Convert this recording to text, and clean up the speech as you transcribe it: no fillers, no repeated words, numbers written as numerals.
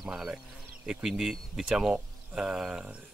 Normale e quindi diciamo.